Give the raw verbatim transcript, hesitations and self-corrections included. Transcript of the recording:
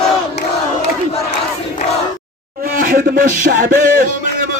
الله أكبر عاصفة. واحد مش شعبي.